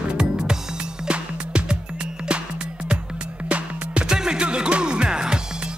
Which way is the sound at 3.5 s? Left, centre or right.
Right.